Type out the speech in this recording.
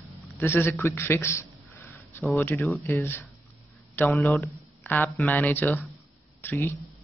This is a quick fix. So what you do is download AppManager 3.